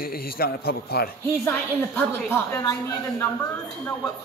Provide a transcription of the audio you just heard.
He's not in a public pod. He's not in the public pod. Then I need a number to know what